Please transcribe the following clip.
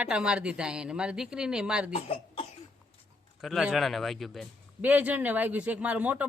આટા મારી દીધા એને, મારી દીકરીને મારી દીધી. કેટલા જણાને વાગ્યું બેન? બે જણને વાગ્યું છે. એક મારો મોટો.